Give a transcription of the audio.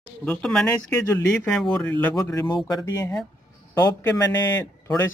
दोस्तों मैंने इसके जो लीफ हैं वो लगभग रिमूव कर दिए हैं। टॉप के मैंने थोड़े।